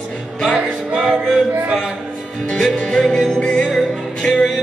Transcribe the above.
Bikers and barroom fights. They were drinking beer, carrying.